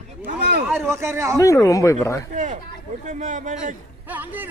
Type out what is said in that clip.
ரொம்ப பயப்படுறேன்.